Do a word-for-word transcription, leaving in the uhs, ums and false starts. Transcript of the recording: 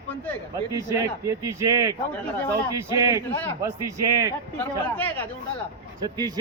बत्तीस एक, तेहतीस एक, चौतीस एक, पस्तीस एक, छत्तीस.